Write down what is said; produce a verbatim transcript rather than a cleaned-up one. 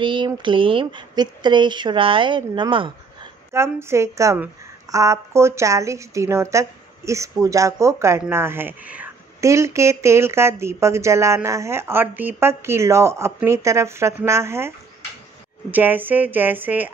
ह्रीं क्लीं वित्तेश्वराय नमः। कम से कम आपको चालीस दिनों तक इस पूजा को करना है। तिल के तेल का दीपक जलाना है और दीपक की लौ अपनी तरफ रखना है। जैसे जैसे।